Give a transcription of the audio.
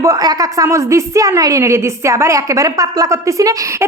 এক এক চামচ দিচ্ছি আর নাড়িয়ে নাড়িয়ে দিচ্ছি, আবার একেবারে পাতলা করতেছি না।